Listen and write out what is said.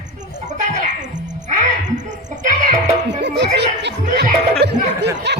ಗೊತ್ತಾಯ್ತಲ್ಲ? ಹಾ? ಗೊತ್ತಾಯ್ತಾ? ನನ್ನ ಮಗನ.